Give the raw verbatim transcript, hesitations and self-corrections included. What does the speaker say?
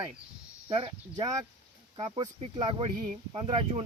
आहे. तर ज्या कापूस पीक लागवड ही पंधरा जून.